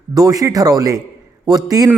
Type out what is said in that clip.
दोषी ठरवले व 3.